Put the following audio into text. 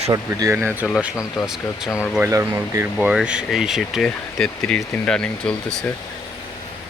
Short video নিয়ে চলে আসলাম। তো আজকে হচ্ছে আমার ব্রয়লার মুরগির বয়স এই সেটে 33 দিন রানিং চলতেছে।